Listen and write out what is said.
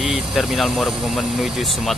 Di Terminal Muara Bungo menuju Sumatera.